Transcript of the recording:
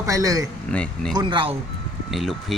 ไปเลย นี่ นี่ คนเรา นี่ลูกพี่